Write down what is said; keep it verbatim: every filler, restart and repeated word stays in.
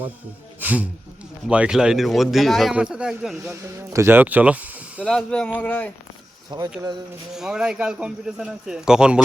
Bike লাইনের মধ্যেই সব। তো যাই হোক, চলো। চলে আসবে মগরায়, সবাই চলে আসবে মগরায়, কাল কম্পিটিশন আছে। কখন?